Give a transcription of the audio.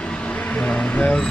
There's